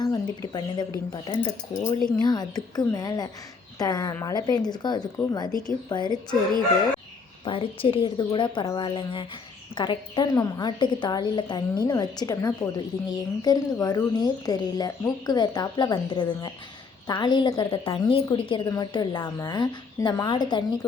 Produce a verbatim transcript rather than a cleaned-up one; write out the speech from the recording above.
வந்து இப்படி பண்ணுது அப்படின்னு பார்த்தா, இந்த கோழிங்க அதுக்கு மேலே த மழை பெஞ்சதுக்கும் அதுக்கும் வதக்கி பறிச்சு எறியுது. பறிச்சு எறியறது கூட பரவாயில்லைங்க, கரெக்டாக நம்ம மாட்டுக்கு தாளியில் தண்ணின்னு வச்சிட்டோம்னா போதும், இதுங்க எங்கேருந்து வரும்னே தெரியல, மூக்கு வேத்தாப்புல வந்துடுதுங்க. தாளியில் இருக்கிற தண்ணியை குடிக்கிறது மட்டும் இல்லாமல் இந்த மாடு தண்ணி.